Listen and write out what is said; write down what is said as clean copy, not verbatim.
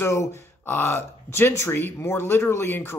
So Gentry, more literally and